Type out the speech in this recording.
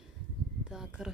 Так.